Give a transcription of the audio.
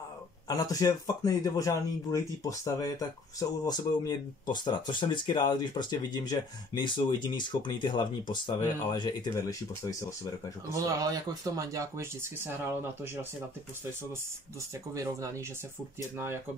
A na to, že fakt nejde o žádný důležitý postavy, tak se o sebe umějí postarat. Což jsem vždycky rád, když prostě vidím, že nejsou jediný schopný ty hlavní postavy, ale že i ty vedlejší postavy se o sebe dokážou postarat. Ono, ale jako v tom Manďákovi vždycky se hrálo na to, že vlastně tam ty postavy jsou dost jako vyrovnaný, že se furt jedná jako.